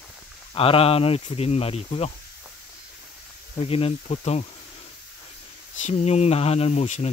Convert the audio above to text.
아란을 줄인 말이고요. 여기는 보통 16나한을 모시는.